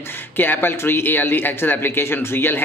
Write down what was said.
कि Apple Tree early access application real है।